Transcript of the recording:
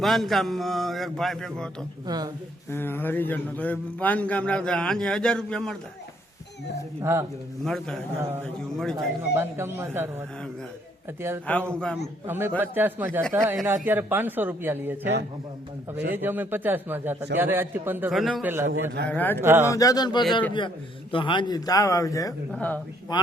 બાંધકામ એક ભાઈ ભેગો હતો હરિજનનો, તો એ બાંધકામ રાખતા, સાંજે 1000 રૂપિયા મળતા. મળતા 1000 રૂપિયા જેવું મળી જાય. એમાં બાંધકામમાં સારું હતું. અત્યારે તો આવું કામ. અમે 50માં જતા, એના અત્યારે 500 રૂપિયા લે છે. હવે એ જ અમે 50માં જતા ત્યારે, આજથી 15 વર્ષ પહેલા. રાજકોટમાં હું જતો ને 50 રૂપિયા તો હાંજી તાવ આવી જાય.